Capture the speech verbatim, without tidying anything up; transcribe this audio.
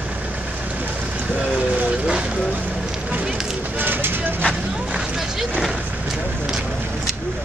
Euh,